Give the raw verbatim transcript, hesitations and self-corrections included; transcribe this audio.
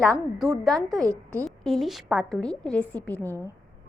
দুর্দান্ত একটি ইলিশ পাতুরি রেসিপি নিয়ে।